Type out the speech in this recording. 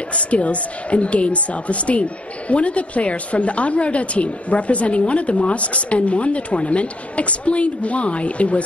Skills and gain self-esteem. One of the players from the Al Rawda team, representing one of the mosques and won the tournament, explained why it was